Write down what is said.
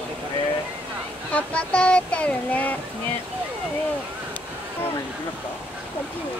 葉っぱ食べてるね。ね。うん。行きますか？